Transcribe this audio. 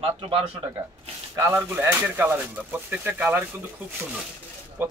মাত্র 1200 টাকা। কালারগুলো একের কালার, এগুলো প্রত্যেকটা কালার কিন্তু খুব সুন্দর।